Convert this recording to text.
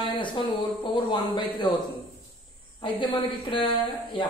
Minus 1 whole power 1/3 అవుతుంది. అయితే మనకి ఇక్కడ.